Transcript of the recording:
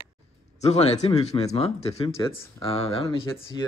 So, Freunde, der Tim hilft mir jetzt mal. Der filmt jetzt. Wir haben nämlich jetzt hier